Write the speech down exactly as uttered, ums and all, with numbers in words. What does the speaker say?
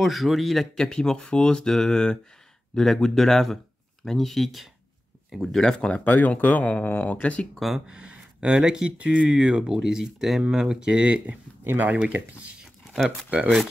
Jolie la capimorphose de, de la goutte de lave. Magnifique. La goutte de lave qu'on n'a pas eu encore en, en classique, quoi. Euh, la qui tue, bon, les items, ok. Et Mario et Capi. Hop, ouais.